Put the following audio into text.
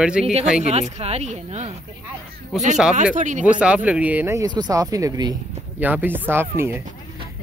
मर जाएंगी, खाएंगे नहीं। खा रही है ना। उसको साफ वो साफ लग रही है ना, ये इसको साफ नहीं लग रही, यहाँ पे साफ नहीं है।